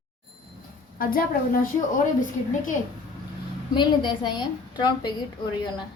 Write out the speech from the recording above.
આજે આપણે બનાવશું ઓરિયો બિસ્કિટની કેક. મેં લીધા છે અહીંયા 3 પેકેટ ઓરિયોના.